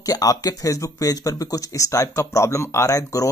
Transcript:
कि आपके Facebook page पर भी कुछ इस टाइप का प्रॉब्लम आ रहा है, ग्रो।